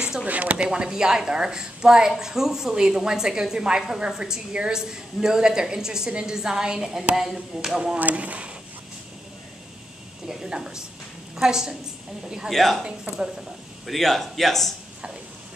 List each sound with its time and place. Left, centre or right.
0.0 s a sound: centre
0.3 s speech: right
0.7 s a woman's voice: centre
8.0 s speech: right
10.2 s a woman's voice: centre
12.4 s a man's voice: centre
13.8 s a man's voice: centre